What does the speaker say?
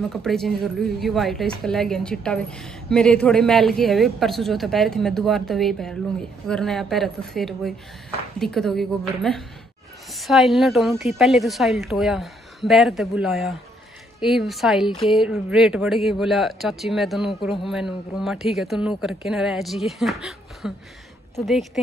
मैं कपड़े चेंज कर लूँ क्योंकि वाइट है, इसका लग गया चिट्टा वे। मेरे थोड़े मैल के है वे, परसों चौथा पहरे थे, मैं दोबारा तो वे पहन लूँगी। अगर नया पहरा तो फिर वो दिक्कत होगी गोबर में। साहिल ना टोऊँ थी, पहले तो साहिल टोया, बाहर ते बुलाया। ये साहिल के रेट बढ़ गए, बोला चाची मैं तो नू करूँ, मैं नू करूँ। मैं ठीक है, तू नू करके ना रह जाइए। तो देखते।